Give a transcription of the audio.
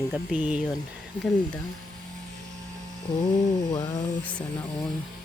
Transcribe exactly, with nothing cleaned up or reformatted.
Gabi yun. Ganda. Oh, wow. Sana all.